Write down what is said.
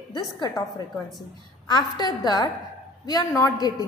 This cutoff frequency. After that, we are not getting.